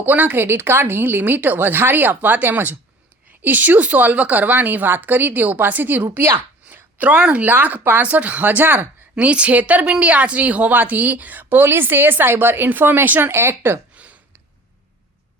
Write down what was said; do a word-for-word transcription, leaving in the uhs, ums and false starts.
લોકોના ક્રેડિટ કાર્ડની લિમિટ વધારી આપવા તેમજ ઇસ્યુ સોલ્વ કરવાની વાત કરી તેઓ પાસેથી રૂપિયા ત્રણ લાખ પાસઠ હજારની છેતરપિંડી આચરી હોવાથી પોલીસે cyber information act.